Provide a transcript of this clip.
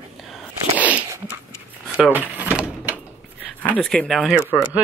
So I just came down here for a hoodie.